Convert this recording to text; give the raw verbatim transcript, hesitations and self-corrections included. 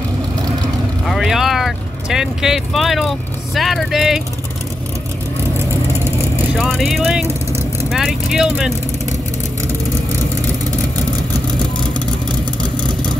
Here we are, ten K final, Saturday. Sean Ealing, Matty Keelman.